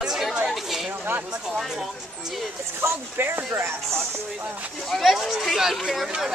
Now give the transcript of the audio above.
Not much longer. It's called bear grass. Did you guys just take the camera?